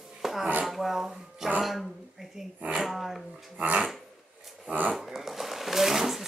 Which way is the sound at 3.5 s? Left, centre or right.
Right.